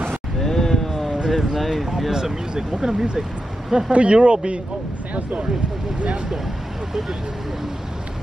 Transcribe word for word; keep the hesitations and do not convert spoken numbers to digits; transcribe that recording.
Damn, that's nice. Yeah. Some music. What kind of music? Put Eurobeat. Oh, Sandstorm. Sandstorm.